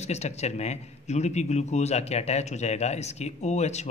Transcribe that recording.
इसके स्ट्रक्चर में UDP glucose आके अटैच हो जाएगा इसके OH।